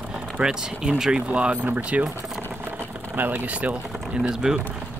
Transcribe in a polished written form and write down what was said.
Brett's injury vlog number 2. My leg is still in this boot.